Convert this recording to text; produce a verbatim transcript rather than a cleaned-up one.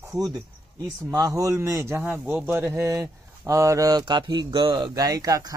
खुद इस माहौल में जहाँ गोबर है और काफी गाय का।